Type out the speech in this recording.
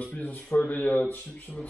Jeg spiser selvfølgelig chips med.